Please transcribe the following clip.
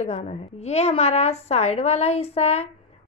लगाना है। ये हमारा साइड वाला हिस्सा है।